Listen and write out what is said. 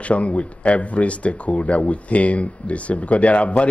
With every stakeholder within the same, because there are very